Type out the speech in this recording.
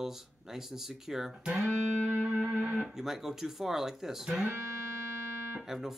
Nice and secure. You might go too far like this. Have no